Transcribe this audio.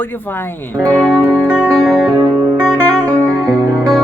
Spotify.